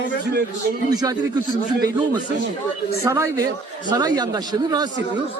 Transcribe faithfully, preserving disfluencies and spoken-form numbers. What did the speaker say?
Bizim bir mücadele kültürümüzün belli olması saray ve saray yandaşlarını rahatsız ediyor.